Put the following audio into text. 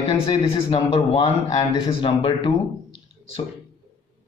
You can say this is number 1 and this is number 2. So